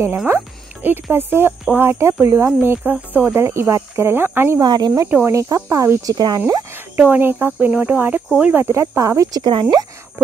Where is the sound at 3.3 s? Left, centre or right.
Right.